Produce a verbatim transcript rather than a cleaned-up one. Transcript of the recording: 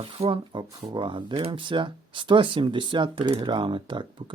Смартфон, оп, увага, дивимося. сто сімдесят три грами. Так,